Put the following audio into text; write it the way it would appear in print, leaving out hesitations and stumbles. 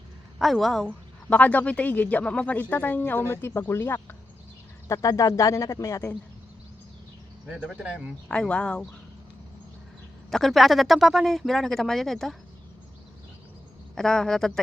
Ay, wow. Baka dapat ita igid, ya mapan ita tayo niya, o mati pagulyak. Tatadagdanan na ket mayaten. Eh, dapat na. Ay, wow. Dakkel pay ata dattan, Papa, ne. Mira na kita mayat ita. Ata, ata, ata.